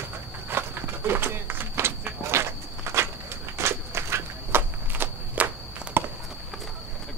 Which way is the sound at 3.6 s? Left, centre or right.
Right.